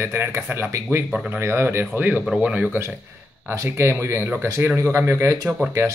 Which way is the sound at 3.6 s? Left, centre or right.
Right.